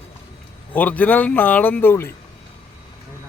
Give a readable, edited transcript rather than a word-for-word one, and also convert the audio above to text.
Original നാടൻ തൂളി.